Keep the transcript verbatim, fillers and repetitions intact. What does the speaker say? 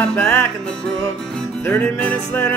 Back in the brook. Thirty minutes later.